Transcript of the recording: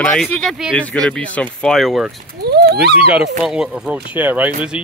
Tonight is gonna be some fireworks. Lizzie got a front row chair, right, Lizzie?